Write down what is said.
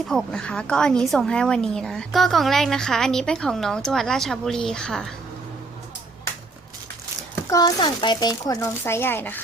16 นะคะ ก็อันนี้ส่งให้วันนี้นะ ก็กล่องแรกนะคะ อันนี้เป็นของน้องจังหวัดราชบุรีค่ะ ก็สั่งไปเป็นขวดนมไซส์ใหญ่นะคะ